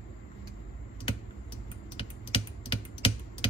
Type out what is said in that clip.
(no speech)